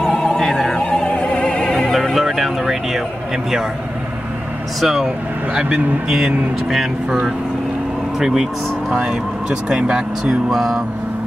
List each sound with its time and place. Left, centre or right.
0.0 s opera: centre
1.0 s opera: left
2.1 s a sound: centre
4.7 s speech: centre
6.7 s speech: centre
8.2 s speech: centre
10.5 s speech: centre